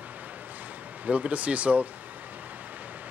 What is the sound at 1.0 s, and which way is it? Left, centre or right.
Speech, right.